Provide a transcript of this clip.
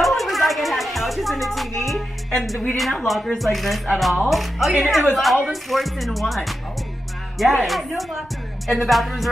It was like it had couches and a TV, and we didn't have lockers like this at all. Oh, and it was all the sports in one. Oh, wow. Yes. We had no locker room. And the bathrooms were